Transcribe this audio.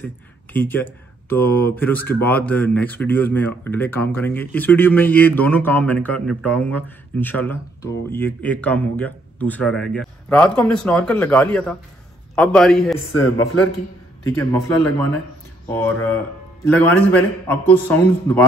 ठीक है। तो फिर उसके बाद नेक्स्ट वीडियोस में अगले काम करेंगे। इस वीडियो में ये दोनों काम मैंने कहा निपटाऊंगा इंशाल्लाह। तो ये एक काम हो गया, दूसरा रह गया। रात को हमने स्नॉर्कल लगा लिया था, अब बारी है इस मफलर की, ठीक है। मफलर लगवाना है और लगवाने से पहले आपको साउंड दोबारा।